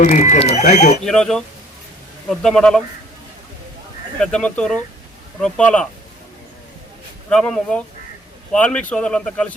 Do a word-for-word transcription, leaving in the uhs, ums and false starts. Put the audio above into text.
Thank you. ఈరోజు రొద్దం మండలం పెద్దమంతూరు రొప్పాల గ్రామంలో వాల్మీకి సోదరులంతా కలిసి.